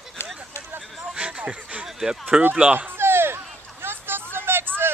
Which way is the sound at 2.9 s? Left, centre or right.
Right.